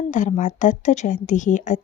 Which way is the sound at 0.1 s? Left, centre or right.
Left.